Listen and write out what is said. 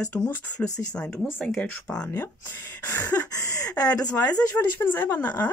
Du musst flüssig sein, du musst dein Geld sparen, ja? Das weiß ich, weil ich bin selber eine